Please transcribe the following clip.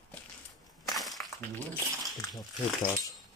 Pytasz.